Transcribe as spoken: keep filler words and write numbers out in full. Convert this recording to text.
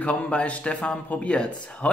Willkommen bei Stefan probiert's.